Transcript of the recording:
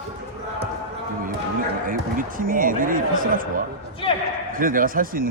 그리고 우리 팀이 애들이 패스가 좋아. 그래서 내가 살 수 있는.